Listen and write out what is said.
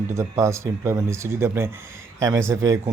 To the past employment history. যদি আপনি MSF এ।